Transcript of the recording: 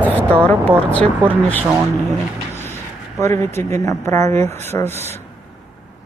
Втора порция корнишони. Първите ги направих с